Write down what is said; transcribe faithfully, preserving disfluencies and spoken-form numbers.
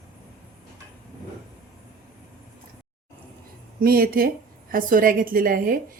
मी येथे हा सोऱ्या घेतलेला आहे.